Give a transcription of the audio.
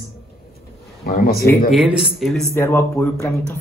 Mas mesmo assim, eles deram o apoio para mim estar.